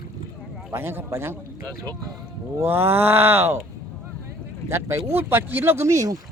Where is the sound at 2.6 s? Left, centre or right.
Right.